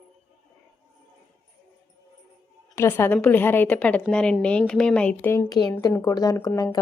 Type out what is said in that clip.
ప్రసాదం పులిహోర అయితే పెడుతున్నారండి. ఇంక మేమైతే ఇంకేం తినకూడదు అనుకున్నాం.